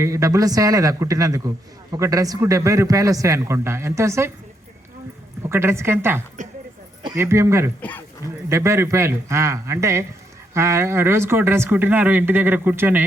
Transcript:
డబ్బులు వస్తాయా లేదా కుట్టినందుకు? ఒక డ్రెస్సుకు 70 రూపాయలు వస్తాయి అనుకుంటా. ఎంత వస్తాయి ఒక డ్రెస్కి? ఎంత ఏపీఎం గారు? 70 రూపాయలు. అంటే రోజుకో డ్రెస్ కుట్టినా ఇంటి దగ్గర కూర్చొని.